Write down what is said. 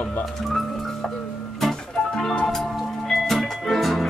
엄마.